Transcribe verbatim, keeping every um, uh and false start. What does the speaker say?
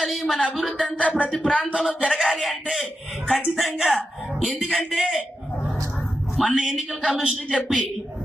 మన అభివృద్ధి అంతా ప్రతి ప్రాంతంలో జరగాలి అంటే ఖచ్చితంగా, ఎందుకంటే మొన్న ఎన్నికల కమిషన్ చెప్పి.